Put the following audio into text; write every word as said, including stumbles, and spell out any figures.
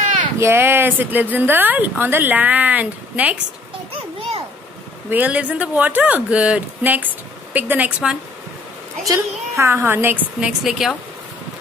Yes, it lives in the on the land. Next. It's a whale. Whale lives in the water. Good. Next. Pick the next one. चलो हाँ हाँ next next लेके आओ.